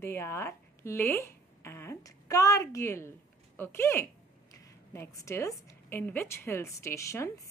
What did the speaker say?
They are Leh and Kargil. Okay. Next is, in which hill station